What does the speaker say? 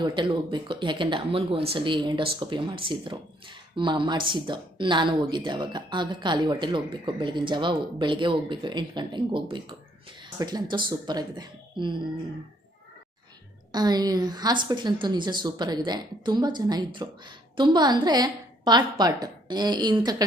Hotel ಹೋಗಬೇಕು. ಯಾಕೆಂದರೆ ಅಮ್ಮನಿಗೂ ಒಂದ್ಸಲಿ ಎಂಡೋಸ್ಕೋಪಿ ಮಾಡಿಸಿದ್ರು, ಮಾಡಿಸಿದ್ದು. ನಾನು ಹೋಗಿದ್ದೆ ಆವಾಗ. ಆಗ ಖಾಲಿ ಹೊಟ್ಟೆಲಿ ಹೋಗಬೇಕು. ಬೆಳಗಿನ ಜಾವ ಬೆಳಗ್ಗೆ ಹೋಗಬೇಕು, 8 ಗಂಟೆ ಹಂಗೆ ಹೋಗಬೇಕು. ಹಾಸ್ಪಿಟ್ಲಂತೂ ಸೂಪರಾಗಿದೆ. ಹಾಸ್ಪಿಟ್ಲಂತೂ ನಿಜ ಸೂಪರಾಗಿದೆ. ತುಂಬ ಜನ ಇದ್ದರು. ತುಂಬ ಅಂದರೆ ಪಾರ್ಟ್ ಪಾರ್ಟ್ ಇಂಥ ಕಡೆ.